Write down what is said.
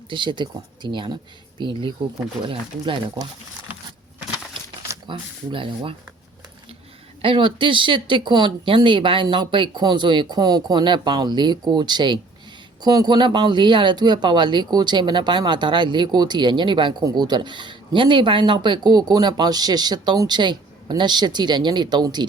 18 1ခွန်ဒီနေရာနော်။ပြီးရင်4 9ခွန်ကိုအဲ့ဒါကူးလိုက်တယ်ကွာကွာကူးလိုက်တယ်ကွာ။အဲ့တော့18 1ခွန်ညနေပိုင်းနောက်ပိတ်ခွန်ဆိုရင်ခွန်ခွန်နဲ့ပေါင်း4 9ချိန်ခွန်ခွန်နဲ့ပေါင်း4ရတယ်သူ့ရဲ့ပါဝါ4 9ချိန်မနက်ပိုင်းမှာဒါရိုက်4 9ထိတယ်ညနေပိုင်းခွန်9တွက်တယ်ညနေပိုင်းနောက်ပိတ်9 9နဲ့ပေါင်း8 8 3ချိန်မနက်8ထိတယ်ညနေ3ထိ။